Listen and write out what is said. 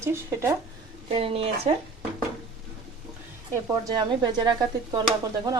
সেটা টেনে নিয়েছে। এ পর্যায়ে আমি ভেজে রাখা তিত করলাগুলো দেখুন।